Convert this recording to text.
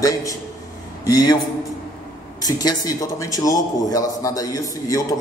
Dente. E eu fiquei assim, totalmente louco relacionado a isso, e eu tomei.